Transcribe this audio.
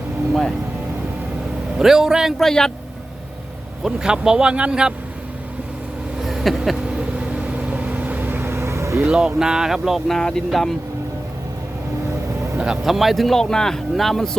ไม่ เร็วแรงประหยัด คนขับบอกว่างั้นครับ ที่ลอกนาครับลอกนาดินดำ นะครับทำไมถึงลอกนานามัน